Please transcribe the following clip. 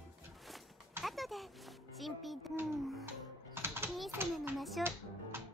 後で新品と、兄様の魔性。